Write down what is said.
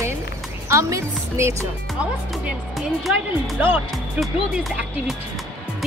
Amidst nature. Our students enjoyed a lot to do this activity.